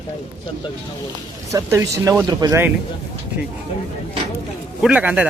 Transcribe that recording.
2790 रुपये जाईल. ठीक. कुठला कांदा आहे?